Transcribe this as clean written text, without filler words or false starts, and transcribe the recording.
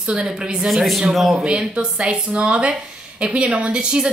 Nelle previsioni fino a quel momento, 6 su 9, e quindi abbiamo deciso.